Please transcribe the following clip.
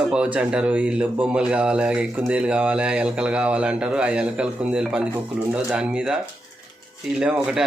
Pouch అంటారు. వీళ్ళు బొమ్మలు కావాలి, కుందేలు కావాలి, ఎలకలు కావాలంటారు. ఆ ఎలకలు కుందేలు పందికొక్కులు ఉండవు. దాని మీద వీళ్ళేమో ఒకటే.